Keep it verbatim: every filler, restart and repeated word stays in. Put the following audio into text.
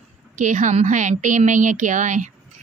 कि हम हैं टेम हैं या क्या हैं।